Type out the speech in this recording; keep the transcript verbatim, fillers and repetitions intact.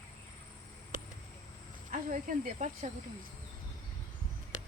আসো এখান দিয়ে পাট শাক উঠুন।